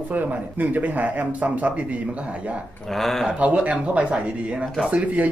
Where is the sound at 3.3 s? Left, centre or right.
Right.